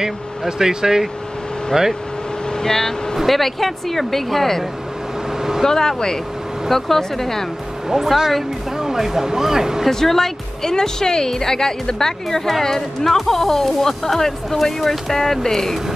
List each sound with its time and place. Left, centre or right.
0.0 s speech: centre
2.5 s speech: centre
3.3 s speech: centre
5.7 s speech: centre
6.7 s speech: centre
8.7 s speech: centre
9.8 s speech: centre